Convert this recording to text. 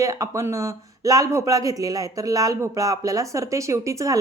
आपण लाल भोपळा घेतलेला आहे, तर लाल भोपळा आपल्याला सरते शेवटीच घालायचा.